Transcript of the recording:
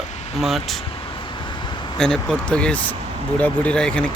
মাঠ, এখানে পর্তুগিজ বুড়া বুড়িরা এখানে।